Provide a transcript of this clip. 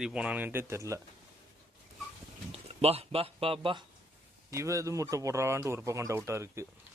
போனானுன்ட்டே தெரில. பா பா பா பா, இவ எது முட்டை போடுறாளான்ட்டு ஒரு பக்கம் டவுட்டாக இருக்குது.